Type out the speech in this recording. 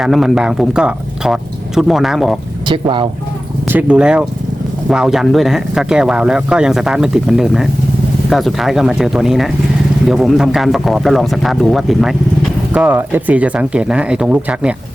การน้ำมันบางผมก็ถอดชุดหม้อน้ำออกเช็ควาล์วเช็คดูแล้ว วาล์วยันด้วยนะฮะก็แก้วาล์วแล้วก็ยังสตาร์ทไม่ติดเหมือนเดิมนะฮะ ก็สุดท้ายก็มาเจอตัวนี้นะ เดี๋ยวผมทำการประกอบแล้วลองสตาร์ทดูว่าติดไหม ก็ FC จะสังเกตนะฮะไอ้ตรงลูกชักเนี่ย